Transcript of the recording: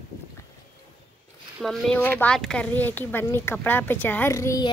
Mummy वो बात कर रही है कि बन्नी कपड़ा पे चढ़ रही है।